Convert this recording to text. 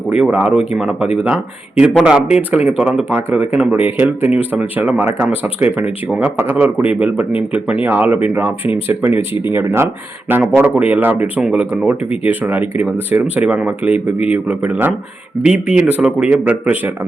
கூடிய ஒரு ஆரோக்கியமான பதிவு தான். இது போன்ற அப்டேட்ஸ்கள் நீங்கள் தொடர்ந்து பார்க்குறதுக்கு நம்மளுடைய ஹெல்த் நியூஸ் தமிழ் சேனலை மறக்காமல் சப்ஸ்கிரைப் பண்ணி வச்சுக்கோங்க. பக்கத்தில் இருக்கக்கூடிய பெல் பட்டனையும் கிளிக் பண்ணி ஆல் அப்படின்ற ஆப்ஷனையும் செட் பண்ணி வச்சுக்கிட்டீங்க அப்படின்னா நாங்கள் போடக்கூடிய எல்லா அப்டேட்ஸும் உங்களுக்கு நோட்டிஃபிகேஷன் அடிக்கடி வந்து சேரும். சரி வாங்க மக்களே, இப்போ வீடியோக்குள்ளே போயிடலாம். பிபி என்று சொல்லக்கூடிய பிளட் ப்ரெஷர்.